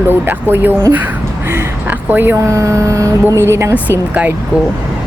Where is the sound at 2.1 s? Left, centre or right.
Right.